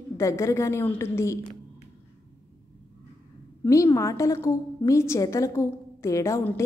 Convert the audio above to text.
దగ్గరగానే ఉంటుంది. మీ మాటలకు మీ చేతలకు తేడా ఉంటే.